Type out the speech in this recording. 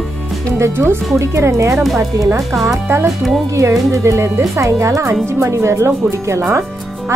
இந்த ஜூஸ் குடிக்கிற நேரம் பார்த்தீங்கன்னா கார்த்தால தூங்கி எழுந்ததுலேருந்து சாயங்காலம் 5 மணி வரலும் குடிக்கலாம்.